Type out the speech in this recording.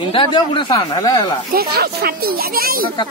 ତିନିଟା ଦିଅ, ଗୁଟେ ସାନ ହେଲେ ହେଲା। ଦେଖା ଛାତି, ଆରେ।